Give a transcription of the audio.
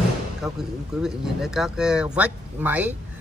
Các quý vị nhìn thấy các cái vách máy.